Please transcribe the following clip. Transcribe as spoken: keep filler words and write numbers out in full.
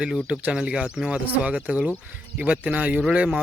YouTube ಚಾನಲ್ಗೆ ಆತ್ಮೀಯವಾದ ಸ್ವಾಗತಗಳು. ಇವತ್ತಿನ ಈರುಳ್ಳಿ.